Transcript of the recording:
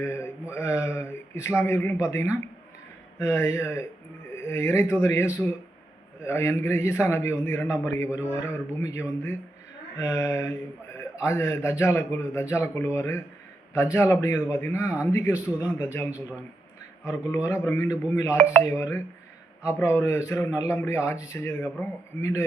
இஸ்லாமியர்களும் பார்த்திங்கன்னா இறை தூதர் இயேசு என்கிற ஈசா நபி வந்து இரண்டாம் வருகை வருவார். அவர் பூமிக்கு வந்து அது தஜ்ஜாலை கொல்லுவார். தஜ்ஜால் அப்படிங்கிறது பார்த்திங்கன்னா அந்தி கிறிஸ்துவ தான் தஜ்ஜால்னு சொல்கிறாங்க. அவரை கொல்லுவார். அப்புறம் மீண்டும் பூமியில் ஆட்சி செய்வார். அப்புறம் அவர் நல்லபடியாக ஆட்சி செஞ்சதுக்கப்புறம் மீண்டும்.